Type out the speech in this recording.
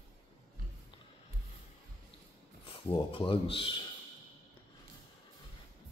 Floor plugs.